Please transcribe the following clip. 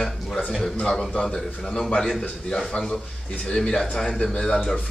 Muy gracioso, me lo ha contado antes, que Fernando es un valiente, se tira al fango y dice, oye, mira, esta gente en vez de darle.